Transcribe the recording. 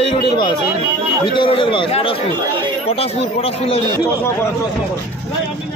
এই রোডের বাস, ভিতর রোডের বাস, পটাশপুর পটাশপুর পটাশপুর লাইনে। চশমা পরা, চশমা পরা।